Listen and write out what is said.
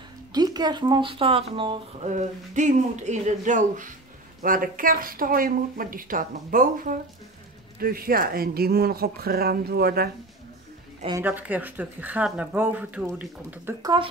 Die kerstman staat er nog. Die moet in de doos waar de kerststal in moet, maar die staat nog boven. Dus ja, en die moet nog opgeruimd worden. En dat kerststukje gaat naar boven toe, die komt op de kast.